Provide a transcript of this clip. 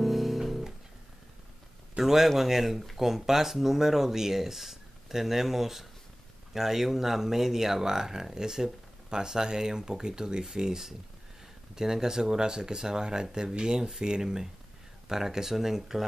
Luego en el compás número 10 tenemos ahí una media barra. Ese pasaje ahí es un poquito difícil. Tienen que asegurarse que esa barra esté bien firme para que suenen claro.